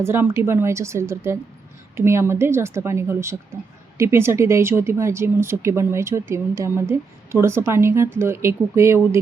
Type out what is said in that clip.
जर आमटी बनवायची असेल तर तुम्ही यामध्ये जास्त पाणी घालू शकता. टिफिनसाठी द्यायची होती भाजी म्हणून सुकी बनवायची होती, म्हणून त्यामध्ये थोडंसं पाणी घातलं, एक उकळी येऊ दिली.